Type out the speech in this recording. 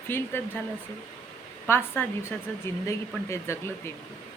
Feel तर झालं असेल. 5-6 दिवसाचं जिंदगी पण ते जगलं ते.